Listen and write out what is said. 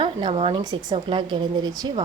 நான் மார்னிங் 6 ஓ கிளாக் எழுந்திரிச்சு.